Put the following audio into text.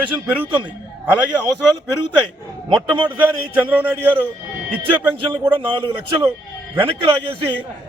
పెరుగుతుంది, అలాగే అవసరాలు పెరుగుతాయి. మొట్టమొదటిసారి చంద్రబాబు నాయుడు గారు ఇచ్చే పెన్షన్లు కూడా 4 లక్షలు వెనక్కి లాగేసి